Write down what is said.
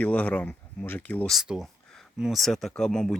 Кілограм, може, кіло 100. Ну, це така, мабуть.